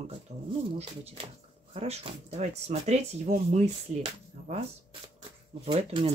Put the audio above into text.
Готова. Ну, может быть и так. Хорошо. Давайте смотреть его мысли о вас в эту минуту.